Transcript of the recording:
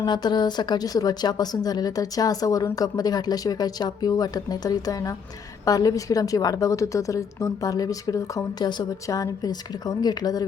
ना तर सकाळची सुरुवात चहापासून झालेली आहे. तर चहा असं वरून कपमध्ये घातल्याशिवाय काही चहा पिऊ वाटत नाही. तर इथं आहे ना पार्ले बिस्किट आमची वाट बघत होतं, तर दोन पार्ले बिस्किट खाऊन त्यासोबत चहा आणि बिस्किट खाऊन घेतलं. तर.